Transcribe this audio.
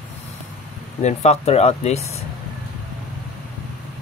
Then factor out this.